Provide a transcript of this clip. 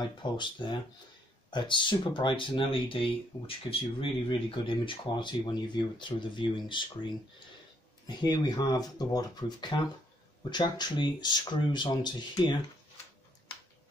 Post there. It's super bright, it's an LED, which gives you really, really good image quality when you view it through the viewing screen. Here we have the waterproof cap, which actually screws onto here.